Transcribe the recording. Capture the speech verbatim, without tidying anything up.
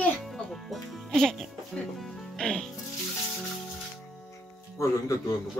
我人得多。